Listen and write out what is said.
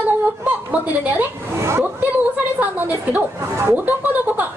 のお洋服も持ってるんだよね。とってもおしゃれさんなんですけど、男の子か。